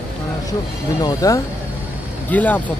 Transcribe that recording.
Mana shu binoda gilam.